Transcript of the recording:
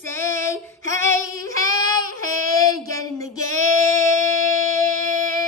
Say, hey, hey, hey, get in the game.